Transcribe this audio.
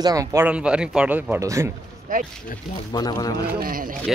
पूजामा पढाउनु पर्ने, पढाउँदै पढाउँदैन। भ्लग बना बना बना।